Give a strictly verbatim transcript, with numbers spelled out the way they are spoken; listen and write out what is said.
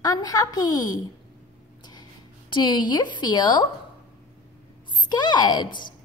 Unhappy? Do you feel scared?